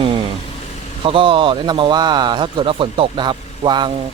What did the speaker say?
เขาก็แนะนำมาว่าถ้าเกิดว่าฝนตกนะครับ วาง